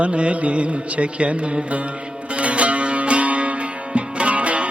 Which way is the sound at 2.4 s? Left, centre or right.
Right.